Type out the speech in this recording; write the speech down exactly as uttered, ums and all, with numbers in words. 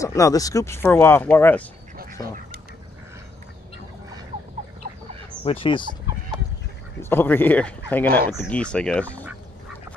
No, the scoop's for uh, Juarez. So, which he's, he's over here hanging out with the geese, I guess.